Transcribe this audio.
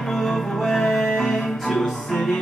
Move away to a city.